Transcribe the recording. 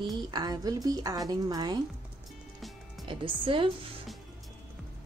I will be adding my adhesive.